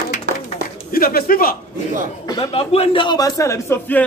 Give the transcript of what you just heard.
UDPS viva! Babwende oyo basala biso fier.